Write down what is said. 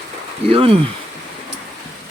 Yun.